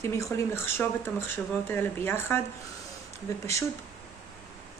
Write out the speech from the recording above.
אתם יכולים לחשוב את המחשבות האלה ביחד, ופשוט